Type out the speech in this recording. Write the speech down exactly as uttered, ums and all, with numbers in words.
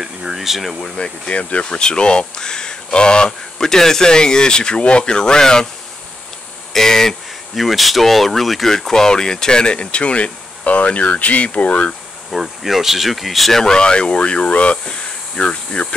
You're using it wouldn't make a damn difference at all. Uh, but then the thing is, if you're walking around and you install a really good quality antenna and tune it on your Jeep or, or you know, Suzuki Samurai or your uh, your your.